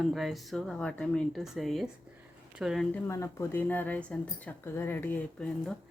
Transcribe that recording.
Rice, what I mean to say is, చూడండి మన పుదీనా రైస్ ఎంత చక్కగా రెడీ అయిపోయిందో.